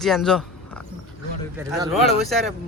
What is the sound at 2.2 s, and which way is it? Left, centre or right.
Speech, centre.